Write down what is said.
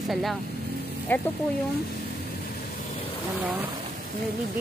Isa lang. Ito po yung ano, newly.